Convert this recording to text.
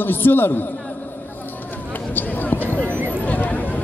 İstiyorlar mı?